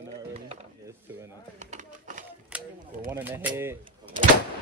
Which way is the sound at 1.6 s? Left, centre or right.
Right.